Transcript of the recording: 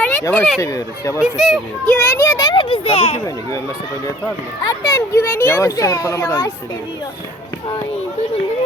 Yavaş seviyoruz, yavaşça seviyoruz. Güveniyor değil mi bize? Tabii güveniyor. Güvenmezse böyle yapar mı? Öğretmenim güveniyor Yavaşça bize. hırpalamadan Yavaş seviyoruz. seviyor. Ay durun durun.